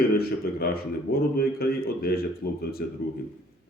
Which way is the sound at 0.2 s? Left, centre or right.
Left.